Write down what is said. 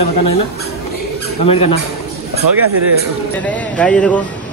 बताना है ना, कमेंट करना। हो गया फिर। गाइस ये देखो।